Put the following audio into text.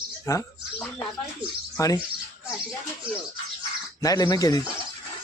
હા, આની ના, એટલે મેં કીધી.